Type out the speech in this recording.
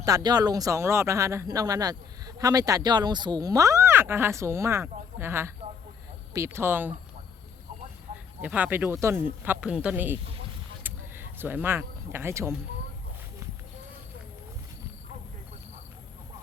ตัดยอดลงสองรอบนะคะ นอกนั้นอ่ะถ้าไม่ตัดยอดลงสูงมากนะคะ สูงมากนะคะ ปีบทอง เดี๋ยวพาไปดูต้นพับพึงต้นนี้อีก สวยมากอยากให้ชม